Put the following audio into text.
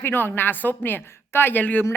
พี่น้องหน้าศพเนี่ยก็อย่าลืม